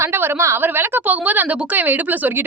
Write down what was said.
சண்டை வருமா? அவர் விளக்க போகும்போது அந்த புக்கை இவன் இடுப்புல சொருகிட்டு.